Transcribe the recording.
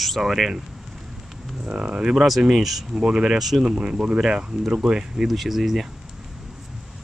Стало реально. Вибраций меньше, благодаря шинам и благодаря другой ведущей звезде.